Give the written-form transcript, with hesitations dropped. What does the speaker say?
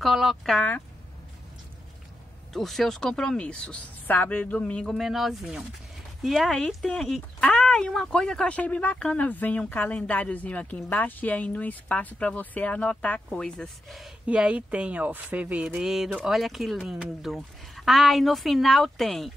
Colocar os seus compromissos, sábado e domingo menorzinho. E aí tem... E uma coisa que eu achei bem bacana, vem um calendáriozinho aqui embaixo e ainda um espaço para você anotar coisas. E aí tem, ó, fevereiro, olha que lindo. Ah, e no final tem.